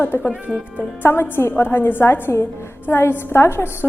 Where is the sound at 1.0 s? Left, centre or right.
Left.